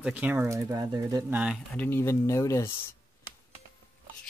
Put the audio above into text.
The camera really bad there, didn't I? I didn't even notice.